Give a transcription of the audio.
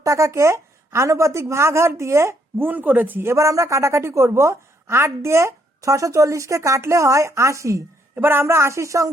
টাকাকে আনুপাতিক ভাগ হার দিয়ে গুণ করেছি। এবার আমরা কাটাকাটি করব। 8 দিয়ে 640কে কাটলে হয় 80। এবার আমরা 80-র সঙ্গে